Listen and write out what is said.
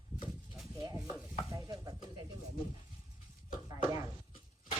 เราแกะอันนี้ใส่เครื่องปลาทูใส่เครื่องอันนี้ ปลาย่าง